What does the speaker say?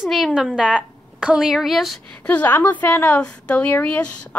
Named them that, Kelarius, because I'm a fan of Delirious.